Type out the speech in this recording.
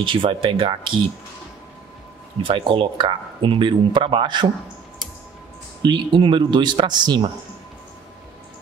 Gente vai pegar aqui e vai colocar o número 1 para baixo e o número 2 para cima.